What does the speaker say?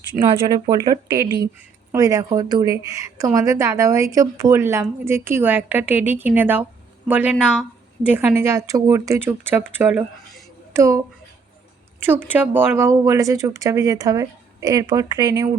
নজরে পড়লো টেডি। ওই দেখো দূরে। তোমাদের দাদাভাইকে বললাম যে কী গো একটা টেডি কিনে দাও, বলে না, যেখানে যাচ্ছ ঘুরতে চুপচাপ চলো। তো চুপচাপ বরবাবু বলেছে চুপচাপই যেতে হবে। এরপর ট্রেনে।